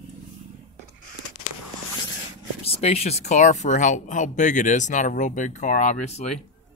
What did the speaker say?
Spacious car for how big it is. Not a real big car, obviously.